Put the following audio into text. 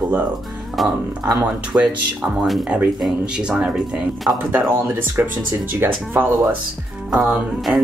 Below. I'm on Twitch, I'm on everything, she's on everything. I'll put that all in the description so that you guys can follow us. And